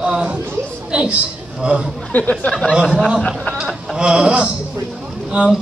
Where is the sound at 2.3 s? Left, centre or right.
Left.